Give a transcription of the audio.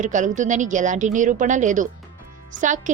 కలుగుతుందని ఎలాంటి నిరూపణ లేదు.